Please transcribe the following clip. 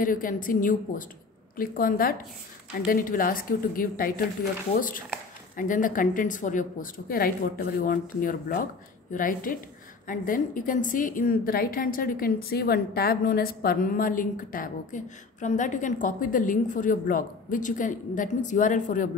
Here you can see new post. Click on that and then it will ask you to give title to your post and then the contents for your post. Okay, write whatever you want in your blog, you write it. And then you can see in the right hand side, you can see one tab known as permalink tab. Okay, from that you can copy the link for your blog, which you can, that means URL for your blog.